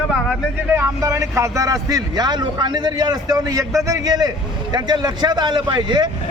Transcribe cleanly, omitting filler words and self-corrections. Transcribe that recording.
भागातले जे काही आमदार आणि खासदार असतील, या लोकांनी जर या रस्त्यावर एकदा जरी गेले, त्यांच्या लक्षात आलं पाहिजे.